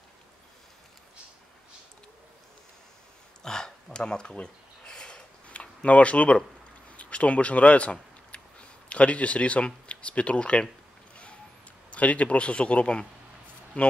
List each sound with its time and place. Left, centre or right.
3.4 s a sound: centre
7.0 s speech: left
11.9 s speech: left